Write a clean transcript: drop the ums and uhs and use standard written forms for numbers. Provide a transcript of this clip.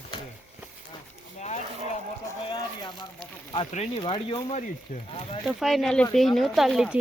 આ ત્રણની વાડીઓ અમારી જ છે. તો ફાઇનલી ભીને ઉતારી લીધી.